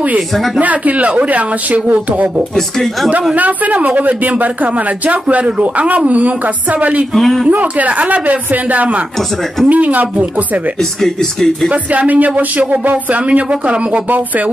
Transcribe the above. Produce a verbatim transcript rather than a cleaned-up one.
Ye ne hakili la, o de y'an ka sekow tɔgɔ bɔ. Donc n'an fɛnɛ mago bɛ den barikama na, diyagoya de don an ka muɲu ka sabali. N'o kɛra, Ala bɛ fɛn d'a ma min ka bon kosɛbɛ, parce que an bɛ ɲɛbɔ sekobaw fɛ, an bɛ ɲɛbɔ karamɔgɔbaw fɛ.